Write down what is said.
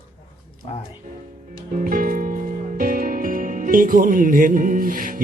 ไป คนเห็น